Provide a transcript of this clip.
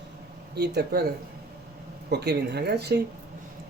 І тепер, поки він гарячий,